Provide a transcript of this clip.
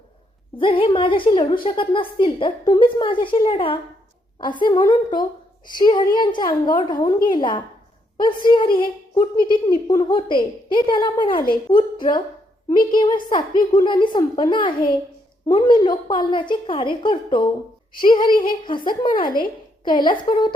जर हे माझ्याशी लढू शकत नसतील तर तुम्हीच माझ्याशी लढा. असे म्हणून तो श्रीहरी यांच्या अंगावर धावून गेला. पण श्रीहरी हे कूटनीतीत निपुण होते. ते त्याला म्हणाले, पुत्र, मी केवळ सात्विक गुणांनी संपन्न आहे, म्हणून मी लोकपालनाचे कार्य करतो. श्रीहरी हे हसत म्हणाले, कैलास पर्वत.